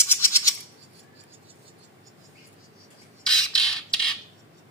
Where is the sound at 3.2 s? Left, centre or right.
Centre.